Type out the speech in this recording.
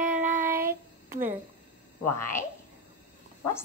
Like blue. Why? What's